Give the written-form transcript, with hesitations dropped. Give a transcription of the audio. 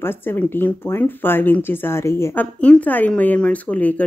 पास 17.5 inches आ रही है। अब इन सारी मेजरमेंट्स को लेकर।